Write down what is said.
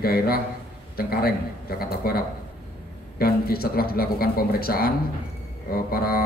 Daerah Cengkareng, Jakarta Barat. Dan setelah dilakukan pemeriksaan, para